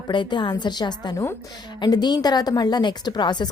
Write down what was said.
అప్పుడైతే ఆన్సర్ చేస్తాను. అండ్ దీని తర్వాత మళ్ళీ నెక్స్ట్ ప్రాసెస్.